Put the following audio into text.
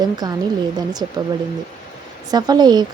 కానీ లేదని చెప్పబడింది. సఫల.